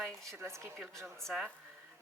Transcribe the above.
Siedleckiej Pielgrzymce.